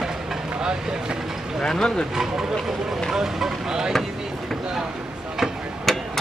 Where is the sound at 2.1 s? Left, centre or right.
Centre.